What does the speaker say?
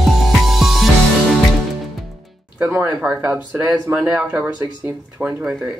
Good morning, Park Cubs. Today is Monday, October 16th, 2023.